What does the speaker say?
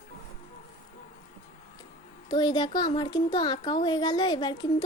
তো এই দেখো আমার কিন্তু আঁকাও হয়ে গেল। এবার কিন্তু